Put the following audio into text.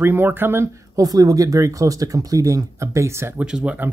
Three more coming. Hopefully we'll get very close to completing a base set, which is what I'm